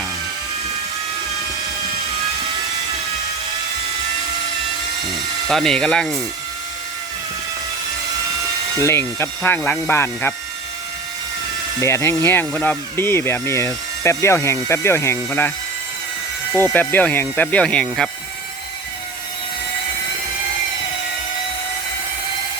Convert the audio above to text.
ตอนนี้กำลัง เร่งกับทางหลังบ้านครับ แดดแห้งๆ เพิ่นว่าดีแบบนี้ แป๊บเดียวแห้ง แป๊บเดียวแห้งเพิ่นว่า ปูแป๊บเดียวแห้ง แป๊บเดียวแห้งครับ